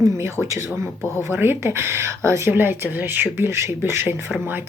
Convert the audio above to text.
Я хочу з вами поговорити. З'являється вже що більше і більше інформації.